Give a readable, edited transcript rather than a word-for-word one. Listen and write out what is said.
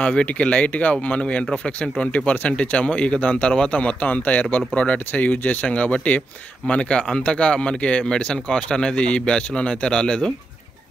వీటికి లైట్గా మనం ఎంట్రోఫ్లెక్సిన్ 20% ఇచ్చాము. ఇక దాని తర్వాత మొత్తం అంతా herbal products use చేసాం కాబట్టి మనకు అంతగా మనకి మెడిసిన్ కాస్ట్ అనేది ఈ బ్యాచ్లోనైతే రాలేదు.